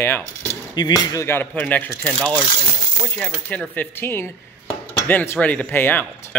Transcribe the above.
Out. You've usually got to put an extra $10 in there. Once you have her 10 or 15, then it's ready to pay out.